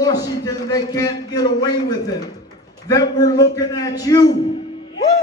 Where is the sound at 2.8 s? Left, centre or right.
Centre.